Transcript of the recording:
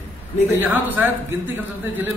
लेकिन यहाँ तो शायद गिनती हम सकते हैं जिले।